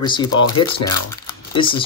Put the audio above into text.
Receive all hits now. This is